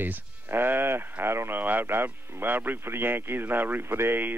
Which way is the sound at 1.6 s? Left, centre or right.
Right.